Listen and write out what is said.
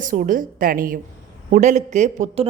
சூடு தணியும். உடலுக்கு புத்துணர்ச்சி.